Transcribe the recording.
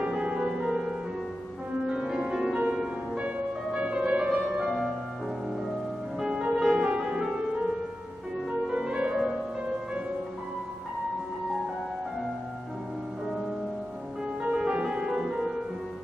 (no speech)